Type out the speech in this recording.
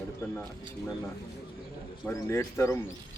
నడిపన్న చిన్నన్న మరి నేటి తరం.